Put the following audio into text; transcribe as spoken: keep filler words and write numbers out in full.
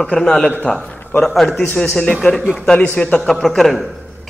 प्रकरण अलग था और अड़तीसवें से लेकर इकतालीसवें तक का प्रकरण।